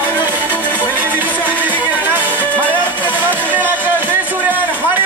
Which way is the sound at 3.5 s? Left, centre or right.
Right.